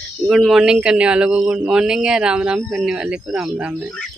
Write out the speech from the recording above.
Good morning करने वालों को गुड मॉर्निंग है, राम राम करने वाले को राम राम है।